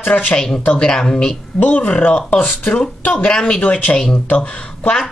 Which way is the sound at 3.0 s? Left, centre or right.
Left.